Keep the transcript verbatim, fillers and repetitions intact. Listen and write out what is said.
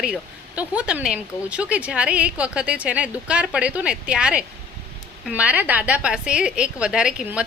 દો. તો હું તમને એમ કહું છું કે જ્યારે એક વખતે છે ને દુકાળ પડ્યો હતો ને, ત્યારે મારા દાદા પાસે એક વધારે કિંમત.